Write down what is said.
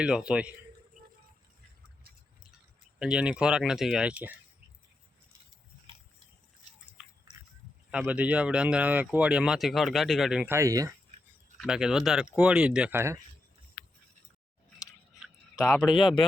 લો તોય હજી એની ખોરાક નથી આખી. આ બધી જો આપણે અંદર હવે કુવાડિયામાંથી ખડ કાઢી કાઢીને ખાઈ છે, બાકી વધારે કુવાડી જ દેખાય. તો આપણે જો.